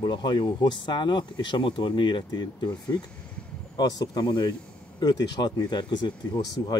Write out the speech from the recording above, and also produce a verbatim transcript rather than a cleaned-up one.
A hajó hosszának és a motor méretétől függ. Azt szoktam mondani, hogy öt és hat méter közötti hosszú hajó.